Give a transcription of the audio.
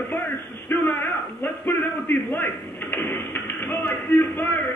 The fire's still not out. Let's put it out with these lights. Oh, I see the fire.